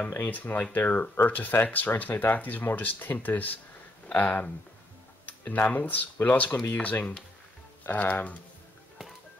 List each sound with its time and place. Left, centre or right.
0.2 s speech: left